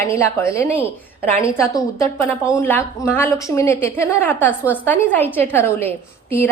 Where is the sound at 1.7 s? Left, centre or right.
Centre.